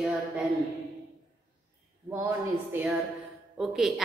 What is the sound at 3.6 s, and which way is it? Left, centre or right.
Speech, centre.